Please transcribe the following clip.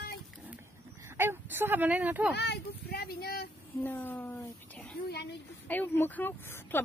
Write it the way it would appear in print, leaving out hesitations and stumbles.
आयौ सु हाबानाय नङाथ'। नै फिथाइया। आयौ मोखाङाव फुख्लाब।